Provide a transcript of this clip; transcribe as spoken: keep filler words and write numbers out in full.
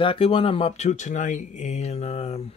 Exactly what I'm up to tonight, and um,